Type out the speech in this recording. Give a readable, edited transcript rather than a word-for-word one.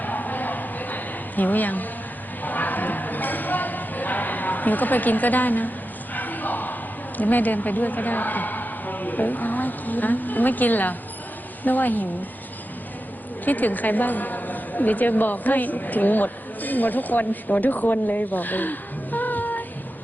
หิวยัง หิวก็ไปกินก็ได้นะ เดี๋ยวแม่เดินไปด้วยก็ได้ค่ะ ยังไม่กิน ฮะยังไม่กินเหรอนึกว่าหิว คิดถึงใครบ้าง เดี๋ยวจะบอกให้ ถึงหมด หมดทุกคน หมดทุกคนเลยบอกเลย